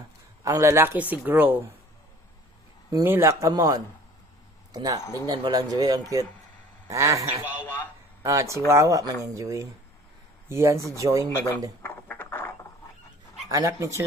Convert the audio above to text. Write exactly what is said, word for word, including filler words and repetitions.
Ang lalaki si Grow. Mila, come on. Na, tingnan mo lang, Joey. Ang cute. Ah. Chihuahua. Ah, Chihuahua man yan, Joey. Yan si Joey maganda. Anak ni.